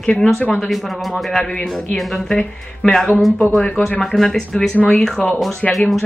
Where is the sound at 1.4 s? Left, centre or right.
Centre.